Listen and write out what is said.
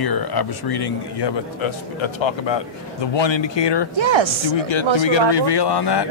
Here, I was reading you have a talk about the one indicator. Yes. Do we get a reveal on that?